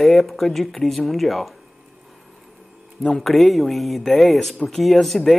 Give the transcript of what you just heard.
Época de crise mundial. Não creio em ideias porque as ideias